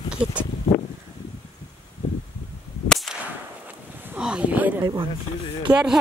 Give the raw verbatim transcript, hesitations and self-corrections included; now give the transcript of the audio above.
Get. Oh, you hit it one. Get him.